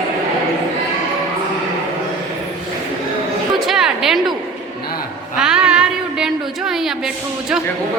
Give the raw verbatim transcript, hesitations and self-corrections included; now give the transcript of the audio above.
શું છે આ ડેન્ડુ? ના. હા, આ રહ્યું ડેન્ડુ, જો અહીંયા બેઠું જો.